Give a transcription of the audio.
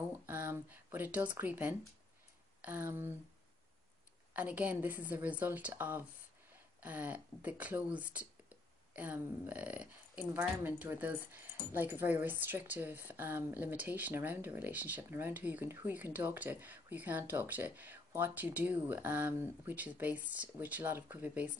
But it does creep in. And again, this is a result of the closed environment, or those like very restrictive limitation around a relationship and around who you can talk to, who you can't talk to, what you do, which a lot of could be based.